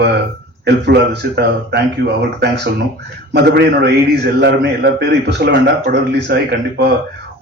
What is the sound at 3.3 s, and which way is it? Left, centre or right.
A man's voice, right.